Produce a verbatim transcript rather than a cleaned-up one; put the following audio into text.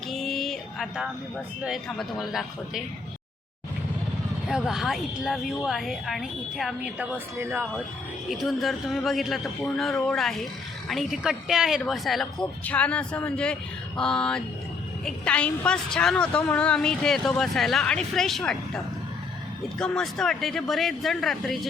की आता आम्ही बसलो आहे. थांबा, तुम्हाला दाखवते. हे बघा, हा इथला व्ह्यू आहे आणि इथे आम्ही आता बसलेलो आहोत. इथून जर तुम्ही बघितलं तर पूर्ण रोड आहे आणि इथे कट्टे आहेत बसायला. खूप छान असं म्हणजे अं, एक टाइमपास छान होतो म्हणून आम्ही इथे येतो बसायला आणि फ्रेश वाटतं, इतकं मस्त वाटतं. इथे बरेच जण रात्रीचे.